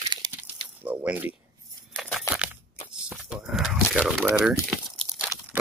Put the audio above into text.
A little windy. So, got a letter.